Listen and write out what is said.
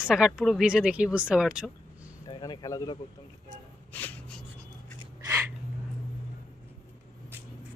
রাস্তাঘাট পুরো ভিজে দেখেই বুঝতে পারছো। এখানে খেলাধুলা করতাম ছোটবেলায়।